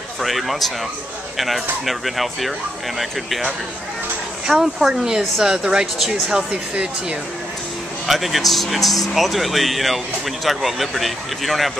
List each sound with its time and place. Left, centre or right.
0.2 s speech: centre
4.5 s speech: centre
8.1 s speech: centre